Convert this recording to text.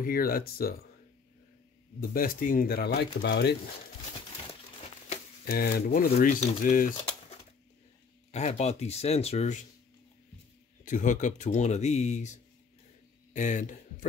Here, that's the best thing that I liked about it. And one of the reasons is I had bought these sensors to hook up to one of these, and